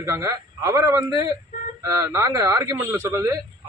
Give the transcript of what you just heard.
இருக்காங்க. அவரை வந்து நாங்கள் ஆர்கியூமெண்ட்ல சொல்றது.